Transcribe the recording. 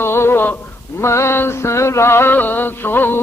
Mısır'a.